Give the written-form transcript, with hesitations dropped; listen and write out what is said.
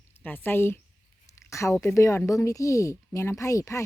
ก็ใส่ เข้าไปย้อนเบิ่งวิธีแม่ลำไพพา